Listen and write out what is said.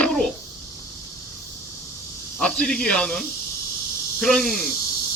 함부로 앞지르기 하는 그런.